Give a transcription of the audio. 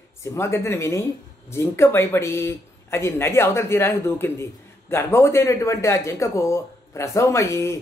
సింహగర్జన విని జింక భయపడి అది నది అవతల తీరానికి దూకింది. గర్భవతి అయినటువంటి ఆ జింకకు ప్రసవమయ్యి.